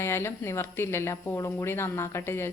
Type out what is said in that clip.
ആയാലും നിവർത്തിയില്ലല്ലോ. അപ്പോൾ ഓളും കൂടി നന്നാക്കട്ടെ വിചാരിച്ചു.